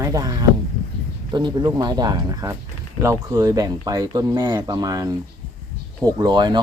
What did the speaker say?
ไม้ด่าง ต้นนี้เป็นลูกไม้ด่างนะครับ เราเคยแบ่งไปต้นแม่ประมาณ600เนาะ